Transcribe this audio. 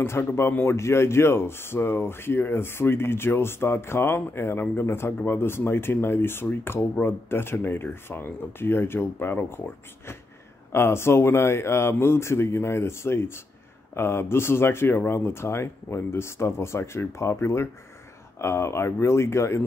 Talk about more G.I. Joe. So here is 3djoes.com, and I'm going to talk about this 1993 Cobra Detonator from G.I. Joe Battle Corps. So when I moved to the United States, this is actually around the time when this stuff was actually popular. I really got